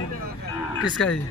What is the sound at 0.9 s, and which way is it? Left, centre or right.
Speech, centre.